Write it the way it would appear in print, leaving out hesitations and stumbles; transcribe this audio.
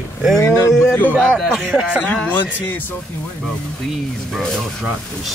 Yeah, you 110 soaking wet, bro. Please, bro, don't drop this.